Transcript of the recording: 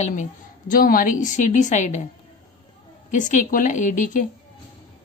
में जो हमारी CD side है किसके इक्वल है, AD के।